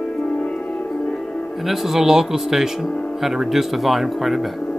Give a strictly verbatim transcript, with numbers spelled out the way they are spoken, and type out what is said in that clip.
And this is a local station. I had to reduce the volume quite a bit.